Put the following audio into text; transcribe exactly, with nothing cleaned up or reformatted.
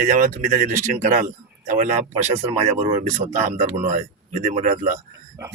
ज्यावेळेला तुम्ही त्याची लिस्टिंग कराल, त्यावेळेला प्रशासन माझ्याबरोबर, मी स्वतः आमदार म्हणून आहे विधिमंडळातला.